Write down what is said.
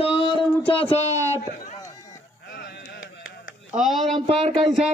और ऊंचा शॉट और अंपायर का इशारा।